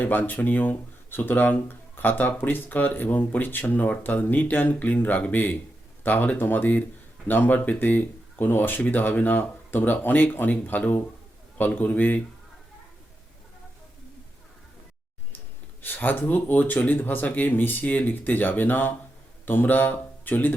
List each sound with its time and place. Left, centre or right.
0.0 s speech: left
15.8 s speech: left